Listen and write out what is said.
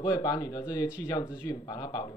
会把你的这些气象资讯把它保留。